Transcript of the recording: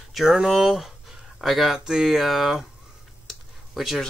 Journal. I got the, which is